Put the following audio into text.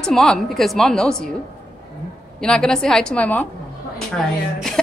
To mom, because mom knows you. You're not gonna say hi to my mom? Hi.